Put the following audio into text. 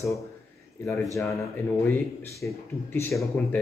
E la Reggiana, e noi tutti siamo contenti.